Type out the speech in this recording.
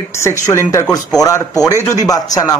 sexual intercourse পড়ার পরে যদি বাচ্চা না